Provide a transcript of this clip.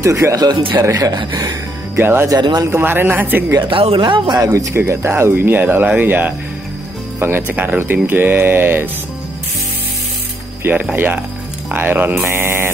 Itu gak lancar ya, gak lancar. Cuman kemarin aja nggak tahu kenapa, aku juga nggak tahu. Ini ya tak lagi ya, pengecekan rutin guys, biar kayak Iron Man.